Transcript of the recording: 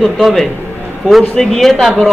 করতে হবে, ফোর্সে গিয়ে তারপর।